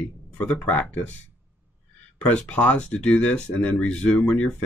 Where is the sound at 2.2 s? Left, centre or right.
Left.